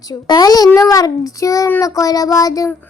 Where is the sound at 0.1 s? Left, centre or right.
Left.